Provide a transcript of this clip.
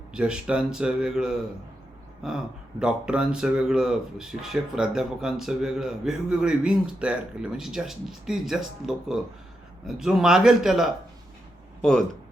ज्येष्ठांचं वेगळं, हां, डॉक्टरांचं वेगळं, शिक्षक प्राध्यापकांचं वेगळं, वेगवेगळे विंग तयार केले. म्हणजे जास्तीत जास्त लोक, जो मागेल त्याला पद.